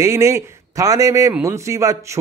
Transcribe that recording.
ने थाने में मुंशी व।